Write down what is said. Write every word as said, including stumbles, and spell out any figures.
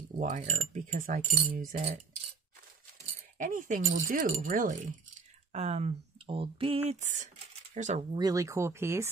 wire because I can use it. Anything will do, really. Um, old beads. Here's a really cool piece.